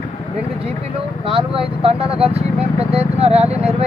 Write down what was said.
2 జీపీలు 4-5 తండాలు కలిసి మేము పెద్ద ఎత్తున ర్యాలీ.